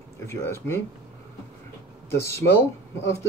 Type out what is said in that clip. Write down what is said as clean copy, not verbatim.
if you ask me. The smell of